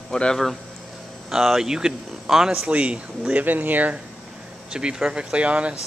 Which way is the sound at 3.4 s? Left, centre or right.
Right.